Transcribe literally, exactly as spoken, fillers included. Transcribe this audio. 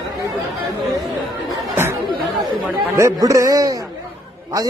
ಏ ಬಿಡ್ರಿ.